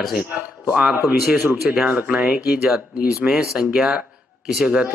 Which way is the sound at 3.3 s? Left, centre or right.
Centre.